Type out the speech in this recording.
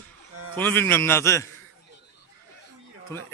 Bunu bilmirəm nədir. Bunu.